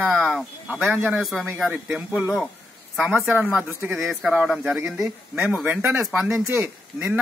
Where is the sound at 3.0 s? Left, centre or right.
Centre.